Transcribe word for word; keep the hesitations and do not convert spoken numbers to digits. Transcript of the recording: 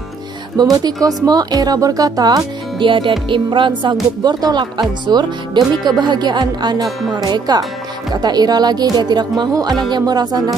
Memetik Kosmo, Era berkata dia dan Imran sanggup bertolak ansur demi kebahagiaan anak mereka. Kata Era lagi, dia tidak mahu anaknya merasa.